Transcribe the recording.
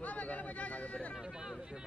கொடுக்குறாங்க.